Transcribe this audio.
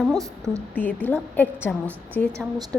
চামচ দুধ দিয়ে দিলাম 1 চামচ, যে চামচটা।